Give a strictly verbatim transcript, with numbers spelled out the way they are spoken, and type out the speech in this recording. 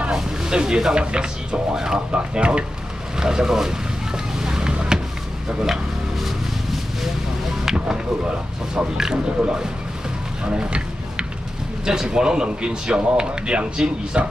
吼，这毋是会当我直接死做的吼，来，听好，来，这过来，这过来，按呢好啊啦，臭臭味，这过来，按呢，这一盘拢两斤上哦，两斤以上。